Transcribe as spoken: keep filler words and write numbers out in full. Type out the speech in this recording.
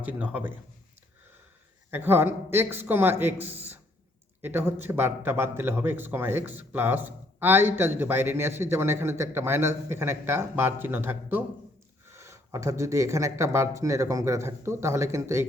চিহ্ন হবে। এখন এক্স কমা এক্স, এটা হচ্ছে বারটা বাদ দিলে হবে এক্স কমা এক্স প্লাস আইটা যদি বাইরে নিয়ে আসি, যেমন এখানে তো একটা মাইনাস, এখানে একটা বার চিহ্ন থাকতো, অর্থাৎ যদি এখানে একটা বার চিহ্ন এরকম করে থাকতো, তাহলে কিন্তু এই।